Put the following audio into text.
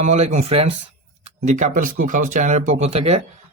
আসসালামু আলাইকুম friends, the couples cook house চ্যানেলের পক্ষ থেকে।